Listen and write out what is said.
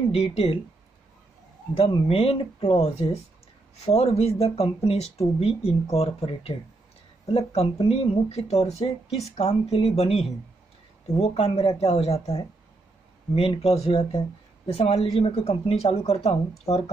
In detail the main clauses for which the company is to be incorporated. मतलब company मुख्य तौर से किस काम के लिए बनी है, तो वो काम मेरा क्या हो जाता है, मेन क्लॉज हो जाता है। जैसे मान लीजिए मैं कोई कंपनी चालू करता हूँ और।